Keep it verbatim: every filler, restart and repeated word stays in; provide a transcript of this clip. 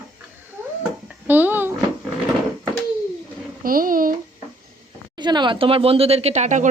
হুম হুম শোনা মা, তোমার বন্ধুদেরকে টাটা করে।